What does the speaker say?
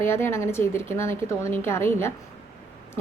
അറിയാതെയാണ് അങ്ങനെ ചെയ്തിരിക്കുന്നതെന്ന് എനിക്ക് തോന്നുന്നു, എനിക്കറിയില്ല.